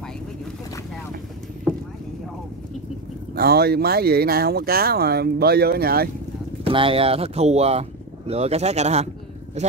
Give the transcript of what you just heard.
Rồi máy gì này không có cá mà bơi vô cả nhà ơi. Này thất thu lựa cá sát rồi đó hả? Cá sát.